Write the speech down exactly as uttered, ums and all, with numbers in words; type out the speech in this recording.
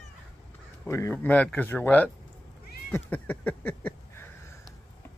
Well, you're mad because you're wet?